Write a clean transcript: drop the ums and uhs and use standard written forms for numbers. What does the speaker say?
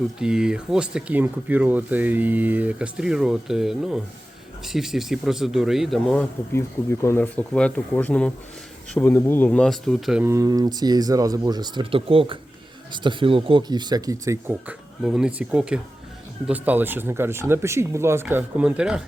Тут і хвостики їм купірувати, і каструвати. Ну, всі-всі-всі процедури. І дамо по пів кубіку норфлоквету кожному, щоб не було в нас тут цієї зарази, боже, стрептокок, стафілокок і всякий цей кок. Бо вони ці коки достали, чесно кажучи. Напишіть, будь ласка, в коментарях.